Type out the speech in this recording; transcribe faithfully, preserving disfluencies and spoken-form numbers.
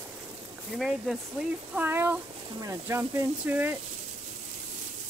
We made this leaf pile. I'm gonna jump into it.